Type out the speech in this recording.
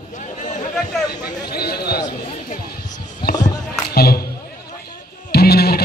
Hello, team manager.